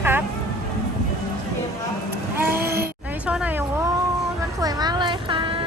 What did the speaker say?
ครับ ในโชว์หน่อยโอ้มันสวยมากเลยค่ะ